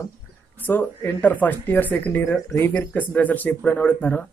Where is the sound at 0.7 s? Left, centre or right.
Left.